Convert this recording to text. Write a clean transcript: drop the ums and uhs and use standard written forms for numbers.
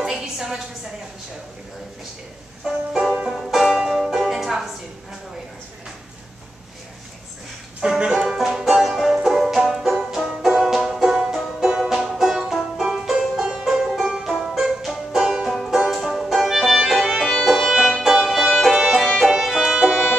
Thank you so much for setting up the show. We really appreciate it. And Thomas, too. I don't know where you are. There you are. Thanks.